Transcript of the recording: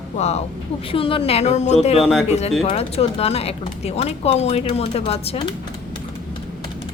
Wow, খুব সুন্দর ন্যানোর মধ্যে 14 আনা এরকম ডিজাইন একরত্তি। করা, 14 আনা একরত্তি, অনেক কম ওয়েটের মধ্যে পাচ্ছেন।